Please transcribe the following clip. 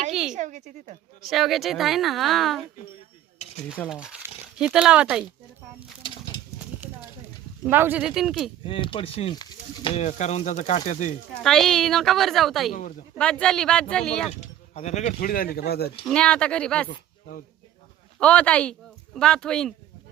की. शेवग्याच्या इथं आहे ना. हा. इथं लावा. इथं लावा ताई. भाऊजी देतीन की. हे पडशीन, हे करवंदाचं काट्याचं आहे. ताई, नका वर जाऊ ताई. बाद झाली, बाद झाली, या. आता रगड थोडी झाली का बाजार? न्या आता घरी, बस. जाऊ दे. हो ताई, बात होईन.